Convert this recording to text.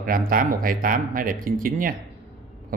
RAM 8 128, máy đẹp 99 nha.